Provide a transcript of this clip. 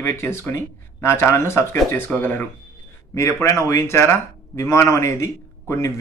Activate చేసుకుని నా ఛానల్ను సబ్స్క్రైబ్ చేసుకోగలరు. మీరు ఎప్పుడైనా ఊహించారా విమానం అనేది కొన్ని